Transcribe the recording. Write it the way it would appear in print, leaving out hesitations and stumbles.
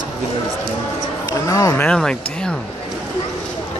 I know, man. Like, damn.